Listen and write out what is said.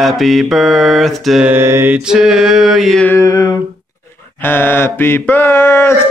Happy birthday to you. Happy birthday.